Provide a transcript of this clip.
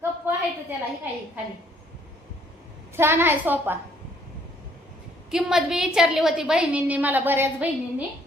Cup आहे तर त्याला, ही काही खाली छान आहे सोफा. किंमत बी विचारली होती बहिणींनी मला, बऱ्याच बहिणींनी.